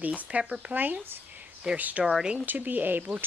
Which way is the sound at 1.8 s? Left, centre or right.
Right.